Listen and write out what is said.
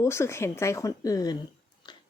รู้สึกเห็นใจคนอื่น